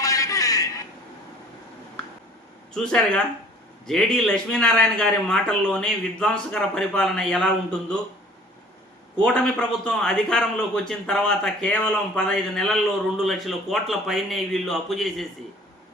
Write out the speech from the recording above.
చూశారుగా జేడి లక్ష్మీనారాయణ గారి మాటల్లోనే విధ్వంసకర పరిపాలన ఎలా ఉంటుందో. కూటమి ప్రభుత్వం అధికారంలోకి వచ్చిన తర్వాత కేవలం 15 నెలల్లో 2 లక్షల కోట్ల పైనే వీళ్ళు అప్పు చేసేసి.